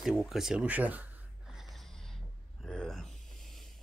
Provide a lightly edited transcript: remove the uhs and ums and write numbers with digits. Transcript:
Este o cățelușă.